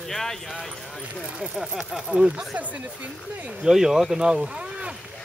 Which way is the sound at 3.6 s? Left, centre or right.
Centre.